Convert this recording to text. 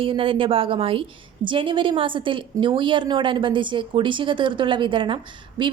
ചെയ്യുന്നതിന്റെ ഭാഗമായി ജനുവരി മാസത്തിൽ ന്യൂ ഇയറിനോടനുബന്ധിച്ച് കുടിശ്ശിക തീർത്തുള്ള വിതരണം.